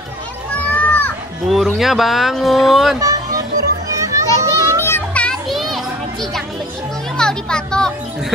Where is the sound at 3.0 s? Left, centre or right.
Right.